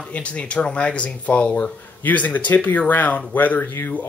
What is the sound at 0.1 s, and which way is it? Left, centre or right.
Speech, centre.